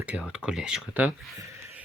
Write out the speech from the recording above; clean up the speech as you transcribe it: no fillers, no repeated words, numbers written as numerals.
Таке от колечко, так?